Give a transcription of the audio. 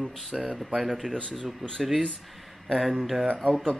The Pilot Iroshizuku series, and out of